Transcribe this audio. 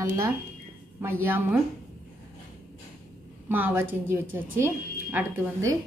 நல்லா மையாமல் மாவாக செஞ்சு வச்சாச்சு. அடுத்து வந்து